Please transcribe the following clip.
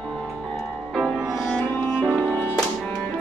(no speech)